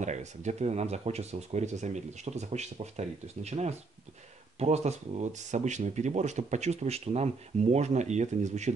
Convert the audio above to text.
Понравится, где-то нам захочется ускориться, замедлиться, что-то захочется повторить. То есть начинаем просто с обычного перебора, чтобы почувствовать, что нам можно, и это не звучит.